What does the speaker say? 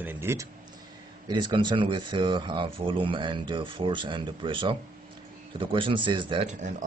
Indeed, it is concerned with volume and force and pressure. So the question says that an